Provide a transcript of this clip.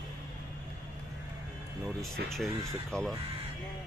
Notice they changed the color.